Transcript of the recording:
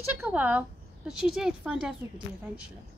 It took a while, but she did find everybody eventually.